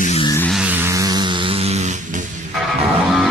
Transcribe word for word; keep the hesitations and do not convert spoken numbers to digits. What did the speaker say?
(no speech)